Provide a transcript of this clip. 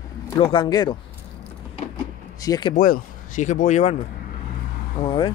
Los gangueros. Si es que puedo, si es que puedo llevarme. Vamos a ver.